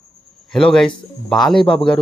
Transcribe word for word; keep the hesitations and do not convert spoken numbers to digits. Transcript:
Hello guys, Balayya Babu గారు.